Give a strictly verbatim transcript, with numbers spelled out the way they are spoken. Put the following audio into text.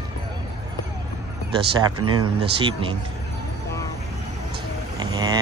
This afternoon, this evening. And